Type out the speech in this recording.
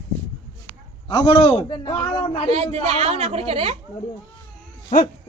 আও করো। আও না করে কে রে?